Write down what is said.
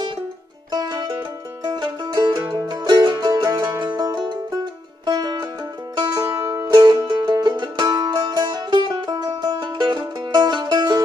(no speech)